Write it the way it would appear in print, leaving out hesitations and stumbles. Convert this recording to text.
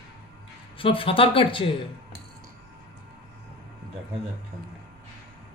সব সাঁতার কাটছে। দেখা যাচ্ছে না।